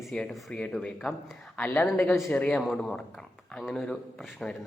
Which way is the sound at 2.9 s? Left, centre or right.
Centre.